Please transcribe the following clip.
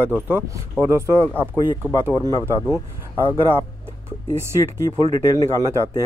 है दोस्तों। और दोस्तों आपको एक बात और मैं बता दूं, अगर आप इस सीट की फुल डिटेल निकालना चाहते हैं।